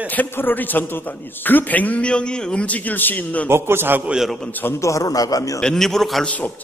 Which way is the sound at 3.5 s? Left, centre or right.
Right.